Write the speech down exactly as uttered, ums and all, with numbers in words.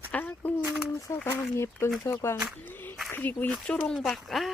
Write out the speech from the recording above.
아구, 서광, 예쁜 서광. 그리고 이 쪼롱박. 아.